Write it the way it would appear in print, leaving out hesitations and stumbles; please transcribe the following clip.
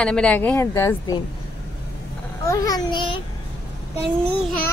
आने में रह गए हैं 10 दिन और हमने करनी है।